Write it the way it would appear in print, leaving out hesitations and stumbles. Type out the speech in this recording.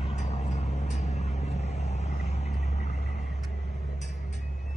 (no speech)